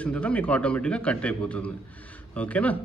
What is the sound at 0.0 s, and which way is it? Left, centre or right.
A man's voice, centre.